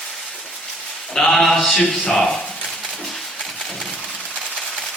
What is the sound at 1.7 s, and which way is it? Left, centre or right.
Speech, centre.